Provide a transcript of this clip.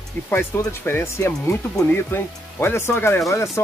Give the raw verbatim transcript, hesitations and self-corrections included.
E faz toda a diferença e é muito bonito, hein? Olha só, galera, olha só.